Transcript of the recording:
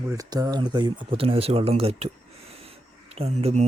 കൂടി എടുത്താൽ കഴിയും. അപ്പോൾ തന്നെ ഏകദേശം വെള്ളം കയറ്റും. 2 3.